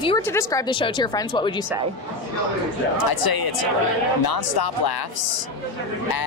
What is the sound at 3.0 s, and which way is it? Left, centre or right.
Speech, left.